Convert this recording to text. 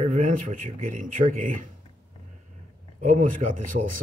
Vents, which are getting tricky. Almost got this whole